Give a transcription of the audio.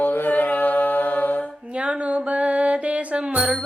ஞானோபதேசம் அருள்.